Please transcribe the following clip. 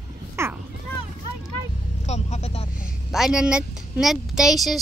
Nou. Kom, gaan we daar kijken. Bijna net deze.